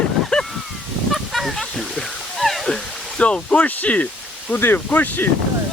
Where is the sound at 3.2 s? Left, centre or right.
Left.